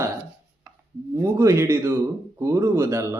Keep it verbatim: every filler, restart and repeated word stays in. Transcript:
ಮೂಗು ಹಿಡಿದು ಕೂರುವುದಲ್ಲ.